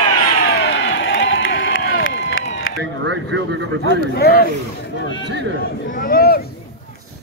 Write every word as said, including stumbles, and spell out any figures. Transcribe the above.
Right fielder number three, Carlos Martinez.